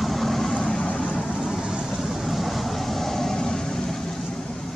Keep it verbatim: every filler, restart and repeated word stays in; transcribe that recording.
(no speech)